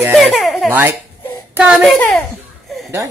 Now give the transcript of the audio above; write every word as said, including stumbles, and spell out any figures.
Guys. Like, Comment.